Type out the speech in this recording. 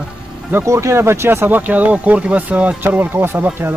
زه کور کې نه بچیا، سبق یادوه، کور کې بس چرول کوه، سبق یادوه.